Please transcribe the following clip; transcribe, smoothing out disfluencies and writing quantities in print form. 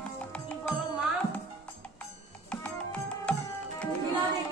কি বলো মা?